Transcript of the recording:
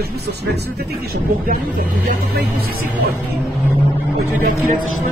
Buszos megszüntetik, és a Bogdán úton tudjátok, melyik busz viszik majd ki? Úgyhogy a 9-es.